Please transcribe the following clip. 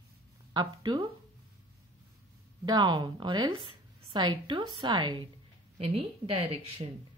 Up to down or else side to side, any direction.